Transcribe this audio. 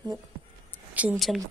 Shinchan.